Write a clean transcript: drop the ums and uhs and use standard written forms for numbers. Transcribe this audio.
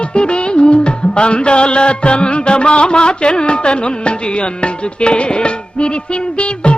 రేయి. అందాల చందమామ చెంతనుంది అందుకే. విరిసింది.